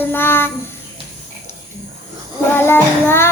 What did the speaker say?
Walalna.